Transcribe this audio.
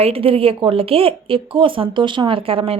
బయట తిరిగే కోళ్ళకే ఎక్కువ సంతోషకరమైన.